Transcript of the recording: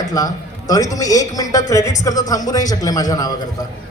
वाटला तरी तुम्ही एक मिनिटं क्रेडिट्स करता थांबू नाही शकले माझ्या नावाकरता.